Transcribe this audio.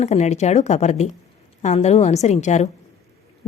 నడిచాడు కపర్ది. అందరూ అనుసరించారు.